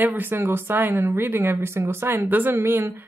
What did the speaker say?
Every single sign and reading every single sign doesn't mean